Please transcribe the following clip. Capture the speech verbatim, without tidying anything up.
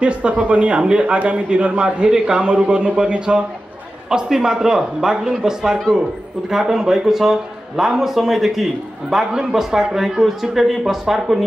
त्यसतर्फ पनि हामीले आगामी दिनहरूमा धेरै कामहरू गर्नुपर्ने छ। अस्ति मात्र बागलुङ बस पार्कको उद्घाटन भएको छ। लामो समयदेखि बागलुङ बस पार्क रहेको चिप्लेडी बस पार्कको।